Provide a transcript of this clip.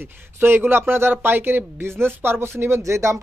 So এগুলো আপনারা যারা পাইকারি বিজনেস পারপাসে নেবেন, যে দাম।